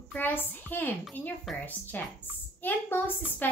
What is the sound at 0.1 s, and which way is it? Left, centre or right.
A woman's voice, left.